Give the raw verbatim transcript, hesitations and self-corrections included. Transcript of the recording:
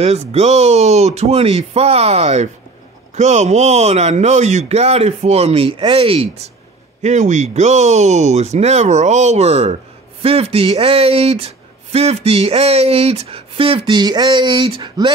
Let's go, twenty-five. Come on, I know you got it for me. Eight. Here we go. It's never over. fifty-eight, fifty-eight, fifty-eight.